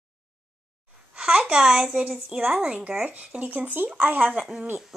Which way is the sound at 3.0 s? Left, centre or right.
Right.